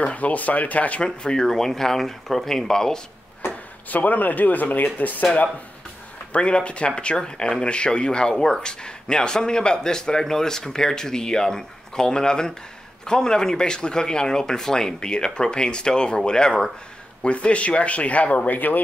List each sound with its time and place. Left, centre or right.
0.0 s speech: left
1.0 s speech: left
1.4 s speech: centre
3.9 s speech: left
6.3 s speech: left
17.2 s speech: left